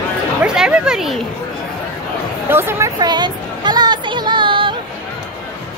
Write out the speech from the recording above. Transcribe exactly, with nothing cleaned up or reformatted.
Where's everybody? Those are my friends. Hello, say hello.